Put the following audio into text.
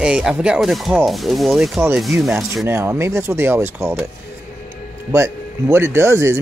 I forgot what they're called. Well, they call it a Viewmaster now. Maybe that's what they always called it. But what it does is,